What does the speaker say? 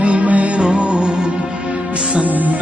Ay mayroong isang